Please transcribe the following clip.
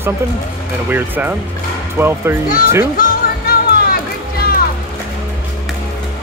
Something made a weird sound. 12:32. Nicole and Noah, good job.